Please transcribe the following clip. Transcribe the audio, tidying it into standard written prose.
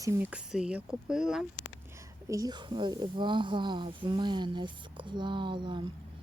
Ці мікси я купила. Їх вага в мене склала.